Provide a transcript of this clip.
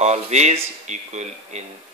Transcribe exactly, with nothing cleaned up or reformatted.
Always equal in.